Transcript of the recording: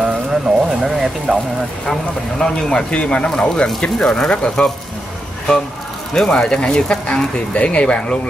Nó nổ thì nó nghe tiếng động không? Không, nó bình nó, nhưng mà khi mà nó nổ gần chín rồi nó rất là thơm. Thơm. Nếu mà chẳng hạn như khách ăn thì để ngay bàn luôn.